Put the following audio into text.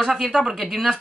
Cosa cierta porque tiene unas